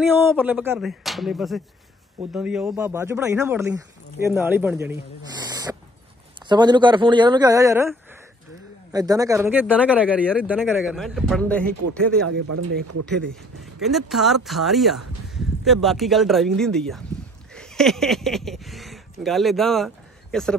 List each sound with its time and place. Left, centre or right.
0.3 s speech: centre
12.4 s speech: right
13.8 s speech: centre